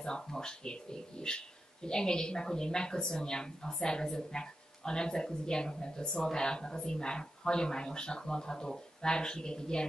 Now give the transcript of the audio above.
A most hétvégi is. Úgyhogy engedjék meg, hogy én megköszönjem a szervezőknek, a Nemzetközi Gyermekmentő Szolgálatnak az immár hagyományosnak mondható Városligeti.